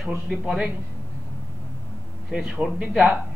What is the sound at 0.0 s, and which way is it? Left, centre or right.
Speech, centre.